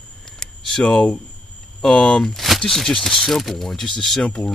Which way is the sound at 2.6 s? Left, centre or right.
Centre.